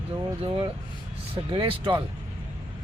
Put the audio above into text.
जवळजवळ सगळे स्टॉल.